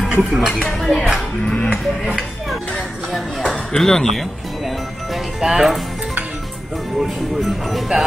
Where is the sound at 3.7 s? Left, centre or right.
Centre.